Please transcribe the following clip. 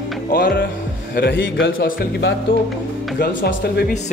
और रही girls hostel की बात, तो गर्ल्स हॉस्टल में भी।